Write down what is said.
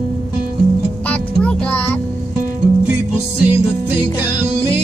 That's my God. People seem to think I'm mean.